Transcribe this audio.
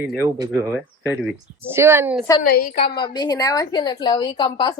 એવું બધું હવે કરવી. શિવાની છે ને ઈ કામમાં બેહીને આવ્યા છે ને, એટલે હવે ઈ કામ પાછું.